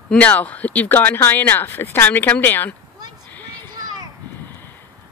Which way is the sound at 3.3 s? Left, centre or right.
Left.